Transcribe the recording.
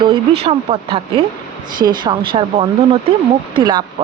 দৈবী সম্পদ থাকে, সে সংসার বন্ধন হতে মুক্তি লাভ করে।